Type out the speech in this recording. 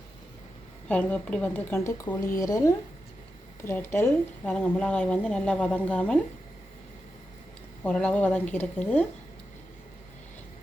பாருங்க எப்படி வந்திருக்காண்டு கோழி ஈரல் பிரட்டல். பாருங்க, மிளகாய் வந்து நல்லா வதங்காமல் ஓரளவு வதங்கி இருக்குது.